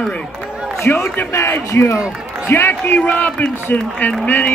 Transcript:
Joe DiMaggio, Jackie Robinson, and many.